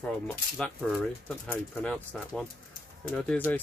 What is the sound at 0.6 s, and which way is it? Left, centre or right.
Speech, centre.